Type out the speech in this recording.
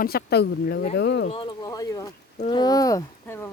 อนสักตื่นเลยเด้อ รอรออยู่ เออ ให้มา